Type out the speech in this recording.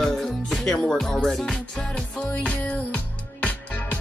The camera work already.